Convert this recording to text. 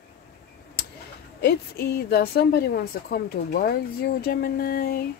It's either somebody wants to come towards you, Gemini.